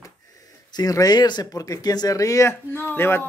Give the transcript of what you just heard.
Sin reírse, porque quien se ría No. le va.